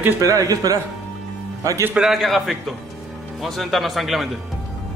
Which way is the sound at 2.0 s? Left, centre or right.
Centre.